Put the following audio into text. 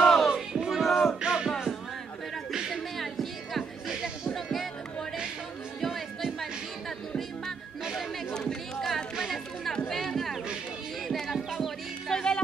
2, 1, Pero aquí se me achica y te juro que por eso yo estoy maldita. Tu rima no se me complica, tú eres una perra y de las favoritas. Soy de las